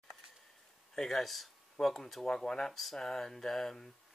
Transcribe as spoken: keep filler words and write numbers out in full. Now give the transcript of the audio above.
Hey guys, welcome to Wagwan Apps, and um,